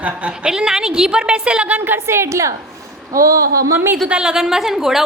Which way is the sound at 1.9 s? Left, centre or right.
Right.